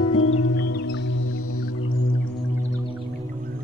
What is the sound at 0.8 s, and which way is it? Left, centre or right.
Music, left.